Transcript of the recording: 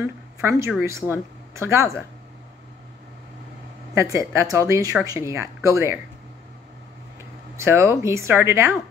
From Jerusalem to Gaza. That's it. That's all the instruction he got. Go there. So he started out.